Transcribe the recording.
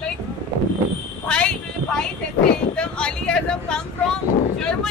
Like भाई भाई जैसे एकदम Ali Azam come from Germany.